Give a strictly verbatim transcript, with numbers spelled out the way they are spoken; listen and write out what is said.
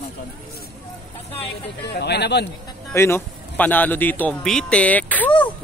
Okay na, Bon. Ayun oh, panalo dito, B-Tech.